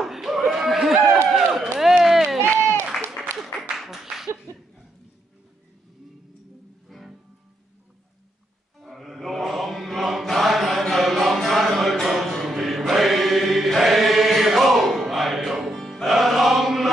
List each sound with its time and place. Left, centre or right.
0.0 s a sound: centre
1.3 s run: centre
2.4 s applause: right
3.7 s a sound: centre
6.9 s music: centre
8.7 s music: centre